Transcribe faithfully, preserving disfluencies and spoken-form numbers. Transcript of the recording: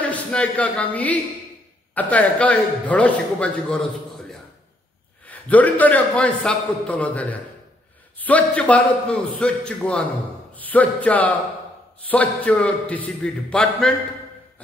राजेश नायकाक आमी आतां हेका एक धडो शिकोवपाची गरज पावल्या. जरी तर गोंय साफ करतलो जाल्यार स्वच्छ भारत न्हू, स्वच्छ गोवा न्हू, स्वच्छ स्वच्छ T C P department.